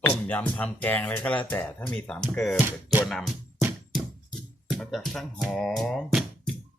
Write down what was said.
ต้มยำทำแกงอะไรก็แล้วแต่ถ้ามีสามเกลอเป็นตัวนำมันจะช่างหอม